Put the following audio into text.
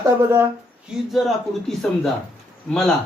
आता बघा, ही जर आकृती समजा मला.